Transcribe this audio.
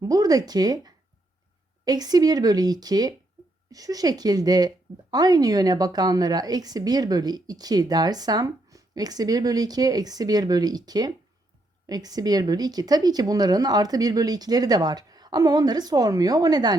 Buradaki eksi 1 bölü 2 şu şekilde aynı yöne bakanlara eksi 1 bölü 2 dersem eksi 1 bölü 2, eksi 1 bölü 2, eksi 1 bölü 2. Tabii ki bunların artı 1 bölü 2'leri de var. Ama onları sormuyor. O nedenle.